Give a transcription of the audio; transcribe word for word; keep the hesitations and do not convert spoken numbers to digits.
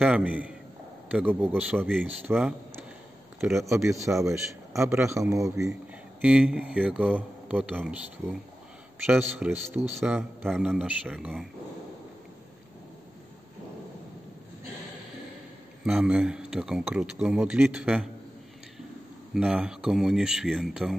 Tego błogosławieństwa, które obiecałeś Abrahamowi i jego potomstwu przez Chrystusa Pana naszego. Mamy taką krótką modlitwę na Komunię Świętą.